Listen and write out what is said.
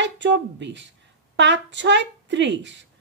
24, 5 6 30।